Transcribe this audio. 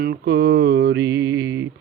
করি।